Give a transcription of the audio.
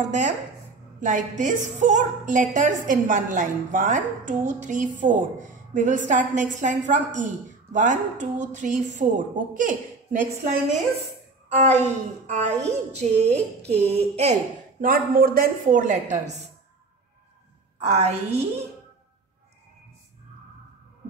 Them like this, 4 letters in one line. 1, 2, 3, 4. We will start next line from E. 1, 2, 3, 4. Okay. Next line is I, J, K, L. Not more than 4 letters. I,